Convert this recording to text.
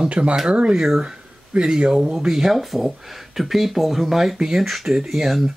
To my earlier video will be helpful to people who might be interested in